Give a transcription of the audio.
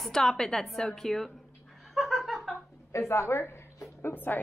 Stop it, that's so cute. Is that work? Oops, sorry.